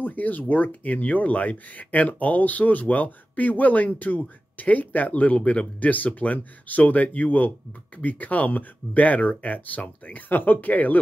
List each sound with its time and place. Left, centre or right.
0.0 s speech: left